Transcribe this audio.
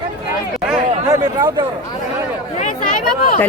Saibabu.